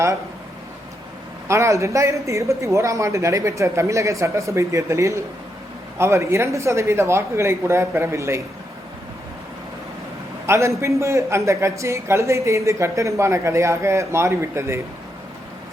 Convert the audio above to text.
ஆனால் 2021ஆம் ஆண்டு நடைபெற்ற தமிழக சட்டசபை தேர்தலில் அவர் 2% வாக்குகளை கூட பெறவில்லை. அதன் பின்பு அந்த கட்சி கழுதை தேய்ந்து கட்டெரும்பான கதையாக மாறிவிட்டது.